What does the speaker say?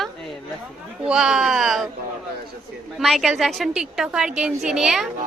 Wow, Michael Jackson TikToker গেঞ্জি নিয়ে।